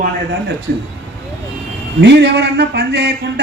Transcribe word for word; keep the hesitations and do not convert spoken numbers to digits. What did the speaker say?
అనేదాన్ని వచ్చింది. మీరు ఎవరన్నా పని చేయకుండా.